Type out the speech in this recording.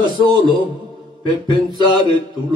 Solo per pensare tu.